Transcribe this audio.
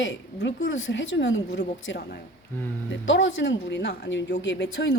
물그릇을 해주면 물을 먹질 않아요. 네, 떨어지는 물이나 아니면 여기에 맺혀 있는.